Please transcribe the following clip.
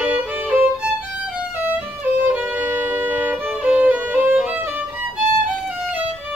(no speech)